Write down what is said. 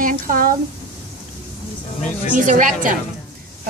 Called? Mesorectum.